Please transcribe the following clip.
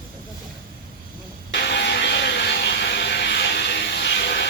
(no speech)